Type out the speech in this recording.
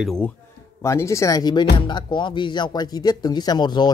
Đủ. Và những chiếc xe này thì bên em đã có video quay chi tiết từng chiếc xe một rồi.